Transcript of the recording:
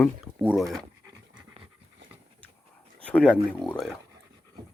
울어요. 소리 안 내고 울어요.